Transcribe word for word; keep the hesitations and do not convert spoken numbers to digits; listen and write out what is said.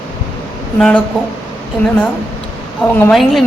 நடக்கும். என்னென்னா, அவங்க மைண்டில்.